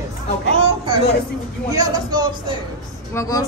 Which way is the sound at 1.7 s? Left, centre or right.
Centre.